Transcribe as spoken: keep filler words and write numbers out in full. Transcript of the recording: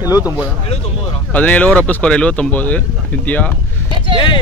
எழுபத்தொம்போதா? பதினேழு ஓவர் அப்பு ஸ்கோர் எழுபத்தொம்போது. வித்யா.